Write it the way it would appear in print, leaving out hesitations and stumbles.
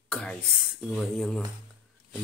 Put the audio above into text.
Guys, இங்கே பார்த்தீங்கன்னா.